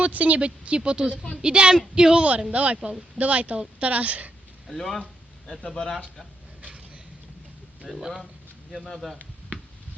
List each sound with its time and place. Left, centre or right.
0.0 s a woman's voice: right
2.5 s speech: right
4.7 s speech: centre
6.6 s a sound: right
7.9 s speech: centre